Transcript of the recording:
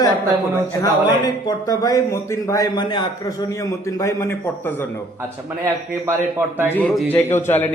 পর্তায় মনে হচ্ছে তাহলে। হ্যাঁ, অনেক পর্তা ভাই। মতিন ভাই মানে আকর্ষণীয়, মতিন ভাই মানে পর্তাজনক। আচ্ছা, মানে একেবারে পর্তায় গরু, যে কেউ চাইলে।